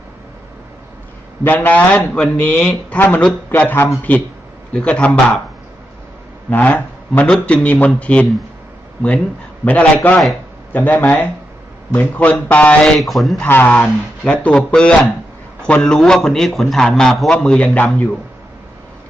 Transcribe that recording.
ดังนั้นวันนี้ถ้ามนุษย์กระทำผิดหรือกระทำบาป นะมนุษย์จึงมีมลทิน เหมือนอะไรก้อยจำได้ไหม เหมือนคนไปขนถ่านและตัวเปื้อน คนรู้ว่าคนนี้ขนถ่านมาเพราะว่ามือยังดำอยู่